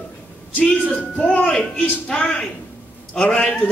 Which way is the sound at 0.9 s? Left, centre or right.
Left.